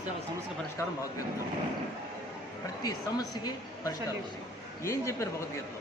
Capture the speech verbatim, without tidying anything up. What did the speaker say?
సమస్య పరిష్కారం భగవద్గీత. ప్రతి సమస్యకి పరిష్కారం ఉంది. ఏం చెప్పారు భగవద్గీతలో?